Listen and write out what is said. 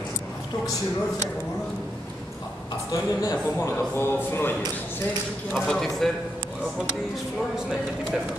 Αυτό ξυλόχει από μόνο του. Αυτό είναι, ναι, από μόνο του, από φλόγες. Από τις φλόγες, ναι, και τη θέρμανση.